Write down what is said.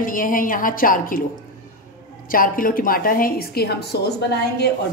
लिए हैं यहाँ 4 किलो टमाटर हैं। इसके हम सॉस बनाएंगे और।